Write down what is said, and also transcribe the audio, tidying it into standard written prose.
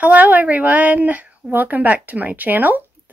Hello everyone! Welcome back to my channel.